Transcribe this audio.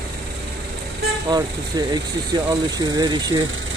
Artısı, eksisi, alışı, verişi.